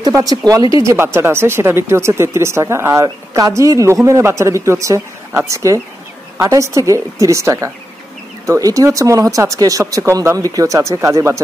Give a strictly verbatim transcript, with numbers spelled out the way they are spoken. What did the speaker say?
দেখতে পাচ্ছি কোয়ালিটির যে বাচ্চাটা আছে সেটা বিক্রি হচ্ছে তেত্রিশ টাকা, আর কাজীর লোহম্যানের বাচ্চাটা বিক্রি হচ্ছে আজকে আঠাইশ থেকে তিরিশ টাকা। তো এটি হচ্ছে মনে হচ্ছে আজকে সবচেয়ে কম দাম বিক্রি হচ্ছে আজকে কাজের বাচ্চা।